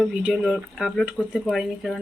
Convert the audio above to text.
Video upload করতে পারিনি, কারণ।